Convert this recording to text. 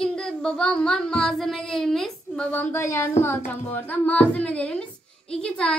Şimdi babam var, malzemelerimiz. Babamdan yardım alacağım bu arada. Malzemelerimiz iki tane.